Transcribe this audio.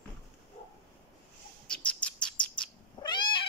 (no speech)